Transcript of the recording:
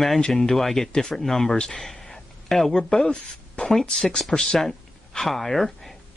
Engine do I get different numbers? We're both 0.6% higher.